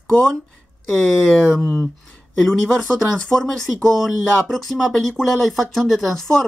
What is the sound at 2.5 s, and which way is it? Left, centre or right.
Speech, centre.